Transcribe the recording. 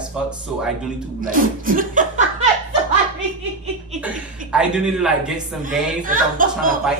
As fuck, so I do need to like. Sorry. I do need to like get some gains if I'm trying to fight.